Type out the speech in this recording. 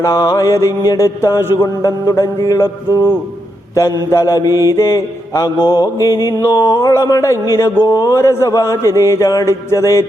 ആയതിങ്ങെടുത്താശുകൊണ്ടെന്നുടഞ്ചിളത്തു തൻ തലമീതെ അങ്ങോങ്ങി നിന്നോളമടങ്ങിന ഘോരസവാചനെ ചാടിച്ചതേ.